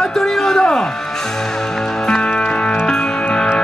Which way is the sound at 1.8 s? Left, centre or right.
Centre.